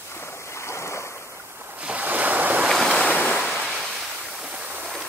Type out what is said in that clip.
(no speech)